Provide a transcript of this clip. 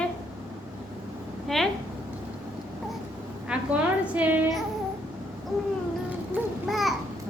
હે, આ કોણ છે?